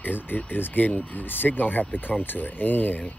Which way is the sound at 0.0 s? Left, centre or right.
Left.